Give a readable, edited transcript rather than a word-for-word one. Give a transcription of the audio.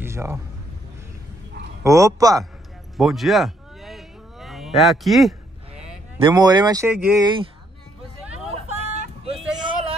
Já, ó. Opa! Bom dia! É aqui? Demorei, mas cheguei, hein? Você enrolou.